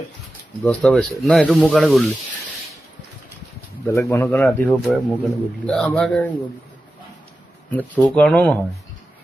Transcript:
10টা বাজিছে। নাই, এইটো মোৰ কাৰণে গধূলি। বেলেগ মানুহৰ কাৰণে ৰাতি হ'ব পাৰে, মোৰ কাৰণে গধূলি। আমাৰ কাৰণে গধূলি। তোৰ কাৰণেও নহয়।